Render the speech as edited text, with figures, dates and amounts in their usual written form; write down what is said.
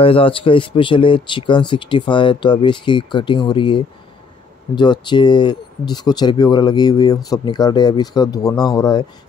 Guys आज का special है चिकन 65। तो अभी इसकी कटिंग हो रही है, जो अच्छे जिसको चर्बी वगैरह लगी हुई है वो सब निकाल रहे हैं। अभी इसका धोना हो रहा है।